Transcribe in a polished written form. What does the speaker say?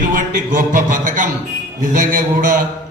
ఇటువంటి గొప్ప పథకం నిజంగా కూడా.